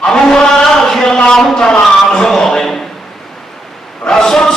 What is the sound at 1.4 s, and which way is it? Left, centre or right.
A man's voice, left.